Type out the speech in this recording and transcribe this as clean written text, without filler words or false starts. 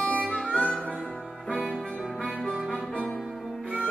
(no speech)